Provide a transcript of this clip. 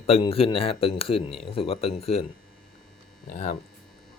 ตึงขึ้นนะฮะตึงขึ้นนี่รู้สึกว่าตึงขึ้น นะครับ